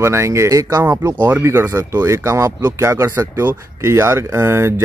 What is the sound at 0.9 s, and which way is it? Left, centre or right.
Speech, right.